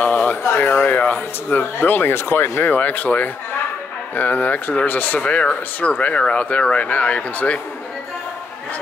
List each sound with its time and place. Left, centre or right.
0.0 s a sound: left
0.5 s speech: left
5.2 s speech: left